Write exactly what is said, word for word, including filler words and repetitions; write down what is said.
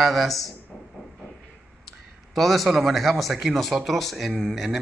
Todo eso lo manejamos aquí nosotros en, en